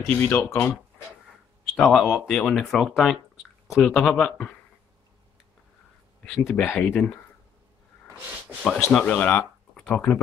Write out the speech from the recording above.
TV.com. Just a little update on the frog tank. It's cleared up a bit. They seem to be hiding, but it's not really that we're talking about.